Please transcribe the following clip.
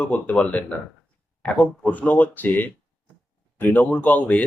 করতে পারলেন না। এখন প্রশ্ন হচ্ছে, তৃণমূল কংগ্রেস।